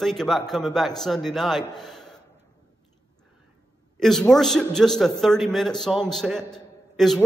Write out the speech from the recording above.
Think about coming back Sunday night. Is worship just a 30-minute song set? Is